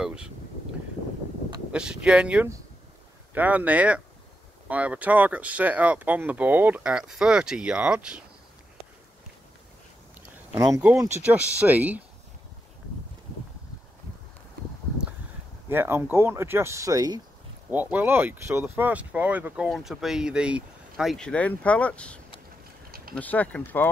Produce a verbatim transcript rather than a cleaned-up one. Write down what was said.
This is genuine. Down there, I have a target set up on the board at thirty yards. And I'm going to just see, yeah, I'm going to just see what we're like. So the first five are going to be the H and N pellets, and the second five